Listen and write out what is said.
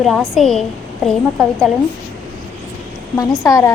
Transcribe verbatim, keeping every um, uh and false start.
రాసే ప్రేమ కవితలను మనసారా.